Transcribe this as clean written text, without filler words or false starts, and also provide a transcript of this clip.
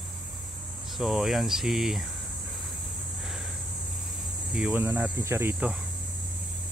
So ayan, iwan na natin siya rito.